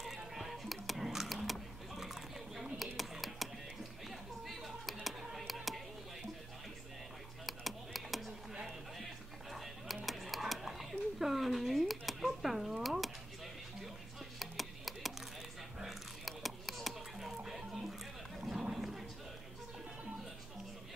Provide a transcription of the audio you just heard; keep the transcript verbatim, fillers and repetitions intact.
Darling, go.